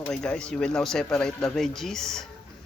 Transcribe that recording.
Okay guys, you will now separate the veggies.